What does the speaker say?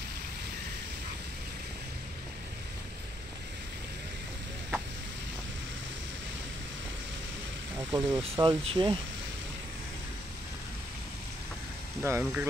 Acolo e o salcie. Da, nu cred.